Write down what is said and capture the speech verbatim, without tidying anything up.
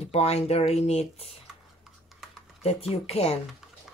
Binder in it that you can.